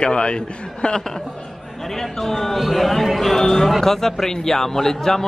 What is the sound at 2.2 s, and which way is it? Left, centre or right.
A man's voice, centre.